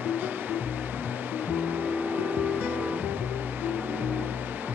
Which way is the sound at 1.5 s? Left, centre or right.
Right.